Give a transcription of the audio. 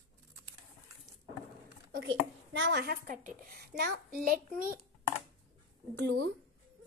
Okay, now I have cut it. Now let me glue.